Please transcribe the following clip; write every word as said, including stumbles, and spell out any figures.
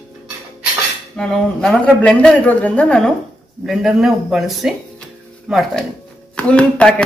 ನಾನು ನನ್ನ ಹತ್ರ ಬ್ಲೆಂಡರ್ ಇರೋದ್ರಿಂದ ನಾನು ಬ್ಲೆಂಡರ್ನೇ ಬಳಸಿ ಮಾಡ್ತಾಯಿದ್ದೀನಿ. Full packet.